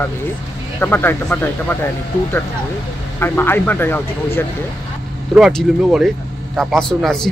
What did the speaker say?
နေတမတ်တိုင်တမတ်တိုင်တမတ်တိုင်နေတိုးတက်တယ်။အဲ့မှာအဲ့မှတ်တိုင်ရောက်ကျွန်တော်ရပ်တယ်။သူတို့ကဒီလိုမျိုးပေါ့လေ။ဒါဘာစီလိုနာ။